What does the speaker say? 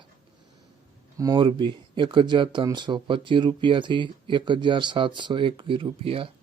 મોરબી 1325 રૂપિયાથી 1721 રૂપિયા.